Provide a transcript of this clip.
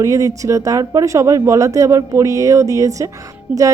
পরিয়ে দিচ্ছিল, তারপরে সবাই বলাতে আবার পরিয়েও দিয়েছে। যাই।